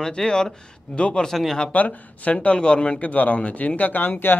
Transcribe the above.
चाहिए और 2% यहाँ पर सेंट्रल गवर्नमेंट के द्वारा होना चाहिए। इनका काम क्या